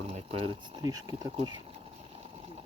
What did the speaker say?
Чорний перець трішки також.